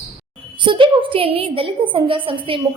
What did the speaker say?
ಸುದ್ದಿಗೋಷ್ಠಿಯಲ್ಲಿ ದಲಿತ ಸಂಘ ಸಂಸ್ಥೆ.